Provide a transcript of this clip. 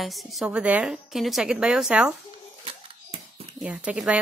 Yes, it's over there. Can you check it by yourself? Yeah, check it by.